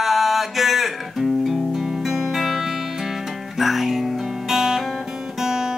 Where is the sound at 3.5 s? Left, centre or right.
Centre.